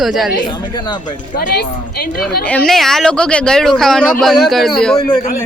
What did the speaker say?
ચાલે. એમ નહીં, આ લોકો કે ગળ્યું ખાવાનું બંધ કરી દો.